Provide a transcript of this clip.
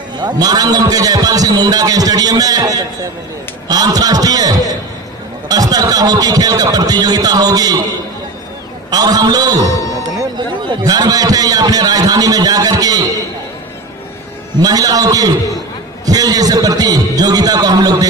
मारांग गोमके जयपाल सिंह मुंडा के स्टेडियम में अंतर्राष्ट्रीय स्तर का हॉकी खेल का प्रतियोगिता होगी और हम लोग घर बैठे या अपने राजधानी में जाकर के महिला हॉकी खेल जैसे प्रतियोगिता को हम लोग।